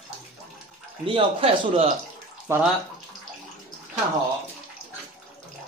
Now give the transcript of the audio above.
一定要快速的把它看好。